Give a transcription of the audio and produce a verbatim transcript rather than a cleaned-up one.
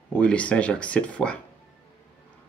Ou rele Saint-Jacques sept fois.